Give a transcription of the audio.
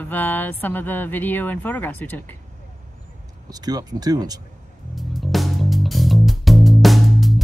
Some of the video and photographs we took. Let's cue up some tunes.